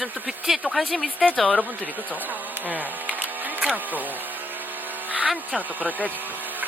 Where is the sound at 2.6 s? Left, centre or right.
Right.